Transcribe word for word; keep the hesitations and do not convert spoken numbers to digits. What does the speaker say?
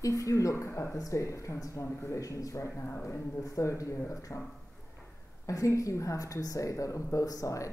If you look at the state of transatlantic relations right now in the third year of Trump, I think you have to say that on both sides.